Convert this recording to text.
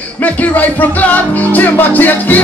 Make it right for glad, chamber change.